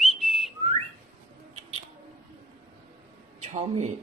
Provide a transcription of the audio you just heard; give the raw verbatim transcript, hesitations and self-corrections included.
超美。